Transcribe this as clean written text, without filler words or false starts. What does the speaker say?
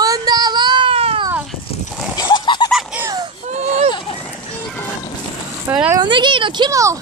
Wunderbar! Weil da nicht jeder Kilo.